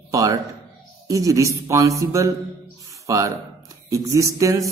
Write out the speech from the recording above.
Part is responsible for existence.